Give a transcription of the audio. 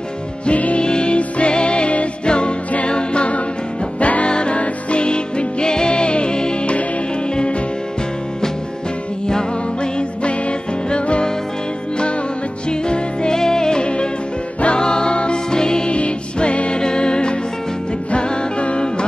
He says, don't tell Mom about our secret game. He always wears the clothes his mama chooses, long sleeve sweaters to cover.